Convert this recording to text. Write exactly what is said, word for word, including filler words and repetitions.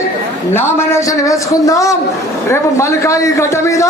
Nomination వేసుకుందాం. రేపు మల్కాయి గడ్డ మీద.